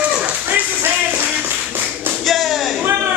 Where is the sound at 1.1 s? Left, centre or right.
Right.